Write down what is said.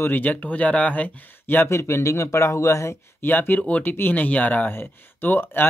Reject हो जा रहा है या फिर पेंडिंग में पड़ा हुआ है या फिर OTP ही नहीं आ रहा है। तो